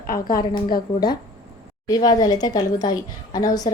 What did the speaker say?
కారణంగా కూడా వివాదాలు అయితే కలుగుతాయి. అనవసర.